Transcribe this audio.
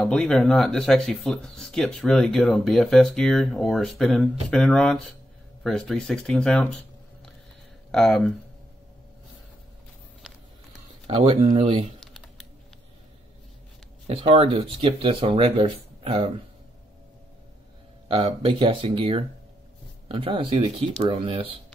Believe it or not, this actually skips really good on BFS gear or spinning rods for his 3/16 ounce. I wouldn't really. It's hard to skip this on regular baitcasting gear. I'm trying to see the keeper on this.